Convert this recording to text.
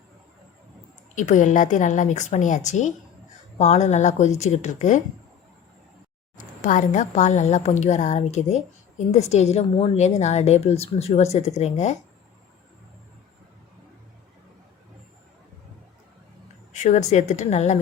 இப்போ எல்லாத்தையும் நல்லா மிக்ஸ் பண்ணியாச்சு. பாலும் நல்லா கொதிச்சுக்கிட்டு இருக்கு. பாருங்கள், பால் நல்லா பொங்கி வர ஆரம்பிக்குது. இந்த ஸ்டேஜில் 3லேருந்து 4 table spoon sugar சேர்த்துக்கிறேங்க. சுகர் சேர்த்துட்டு நல்லா